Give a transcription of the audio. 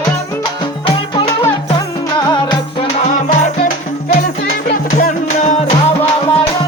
భయపడవద్దన్నా, రక్షణ మార్గం కలిసి బ్రతకన్నా, రావా.